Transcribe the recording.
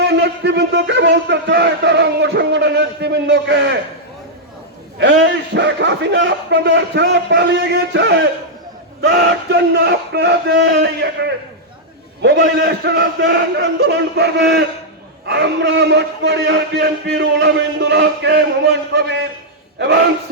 নেতৃবৃন্দকে বলতে চাই, তার অঙ্গ সংগঠনের নেতৃবৃন্দকে, এই শেখ হাসিনা আপনাদের ছেড়ে পালিয়ে গেছে, তার জন্য আপনারা যে মোবাইলে স্ট্যাটাস দেন, আন্দোলন করবেন, আমরা মঠবাড়িয়ার বিএনপির রুহুল আমিন দুলালকে, হুমায়ুন কবির এবং।